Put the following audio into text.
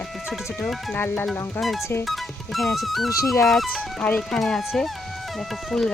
ছোট ছোট লাল লাল লঙ্কা হয়েছে। এখানে আছে তুলসী গাছ, আর এখানে আছে দেখো ফুল।